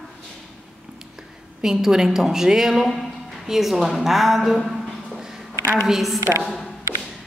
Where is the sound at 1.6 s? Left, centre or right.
Centre.